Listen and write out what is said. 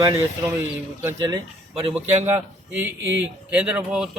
Demand చేస్తున్నాం ఈ కంచెల్లి. మరి ముఖ్యంగా ఈ కేంద్ర ప్రభుత్వం.